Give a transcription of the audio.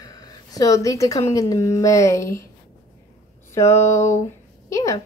So these are coming in May. So yeah.